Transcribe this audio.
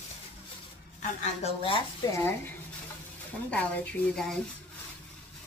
I'm on the last bag from Dollar Tree, you guys.